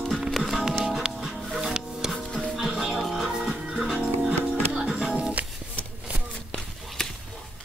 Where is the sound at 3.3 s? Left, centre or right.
Centre.